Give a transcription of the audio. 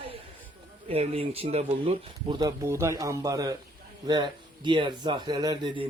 Evliğin içinde bulunur. Burada buğday ambarı ve diğer zahreler dediğimiz.